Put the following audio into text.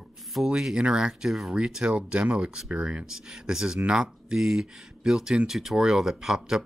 Fully interactive retail demo experience. This is not the built-in tutorial that popped up.